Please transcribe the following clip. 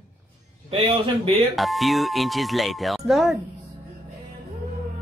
Kaya ako beer. A few inches later. Dad.